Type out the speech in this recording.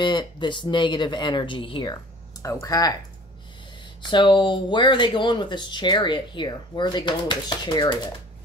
This negative energy here. Okay. So where are they going with this Chariot here? Where are they going with this Chariot?